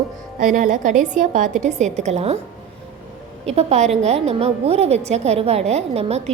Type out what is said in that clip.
அதனால் கடைசியாக பார்த்துட்டு சேர்த்துக்கலாம். இப்போ பாருங்கள், நம்ம ஊற வச்ச கருவாடை நம்ம